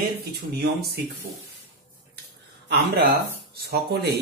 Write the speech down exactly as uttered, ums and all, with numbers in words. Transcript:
কিছু নিয়ম শিখব। আমরা সকলেই।